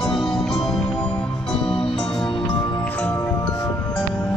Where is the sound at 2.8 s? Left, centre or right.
Left.